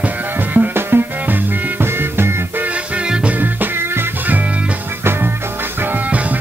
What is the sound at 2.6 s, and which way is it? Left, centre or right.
Music, right.